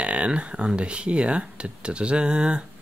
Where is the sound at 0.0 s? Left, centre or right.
Right.